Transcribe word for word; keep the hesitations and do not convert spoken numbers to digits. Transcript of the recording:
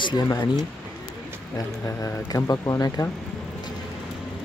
سلێمانی، کەمپە کۆنەکە.